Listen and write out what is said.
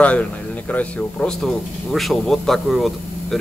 Правильно или некрасиво, просто вышел вот такой вот.